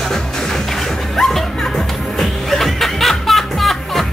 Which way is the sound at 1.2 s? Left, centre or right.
Centre.